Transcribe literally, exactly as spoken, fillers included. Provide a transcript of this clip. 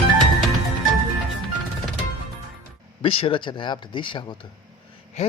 বিশ্ব রচনায় আপনাদের স্বাগত। হ্যাঁ।